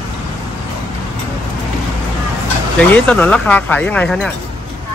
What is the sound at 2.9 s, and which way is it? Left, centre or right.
Speech, centre.